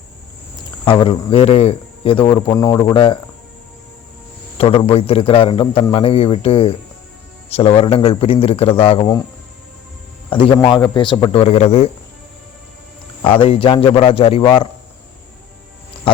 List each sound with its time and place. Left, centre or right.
0.9 s speech: centre
4.5 s a man's voice: centre
10.2 s speech: centre
13.4 s speech: centre